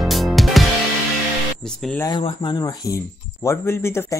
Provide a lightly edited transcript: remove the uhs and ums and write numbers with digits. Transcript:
Bismillahirrahmanirrahim. What will be the